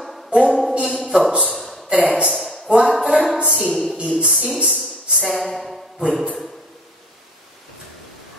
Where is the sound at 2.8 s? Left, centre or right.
Centre.